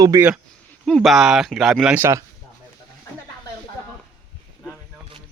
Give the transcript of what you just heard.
Tubi ah. Ba, grabe lang sa.